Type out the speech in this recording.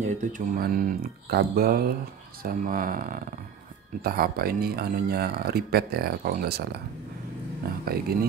Yaitu cuman kabel sama entah apa ini anunya repeat ya kalau nggak salah. Nah kayak gini.